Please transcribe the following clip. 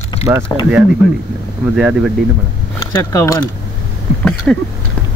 بس کر، زیادہ بڑی، زیادہ وڈی نہ بنا۔ چکا ون۔